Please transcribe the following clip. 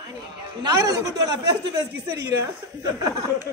நாகராஜ கூட்டு வா, நான் face to face kiss அடிக்கிறேன்.